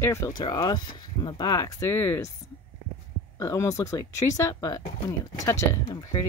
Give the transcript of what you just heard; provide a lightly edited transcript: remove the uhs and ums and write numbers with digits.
Air filter off in the box. It almost looks like tree sap, but when you touch it, I'm pretty